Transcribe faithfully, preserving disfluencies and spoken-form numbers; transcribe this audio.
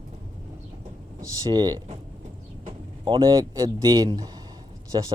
সে অনেক দিন চেষ্টা।